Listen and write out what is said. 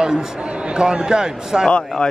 Those kind of games. Sadly,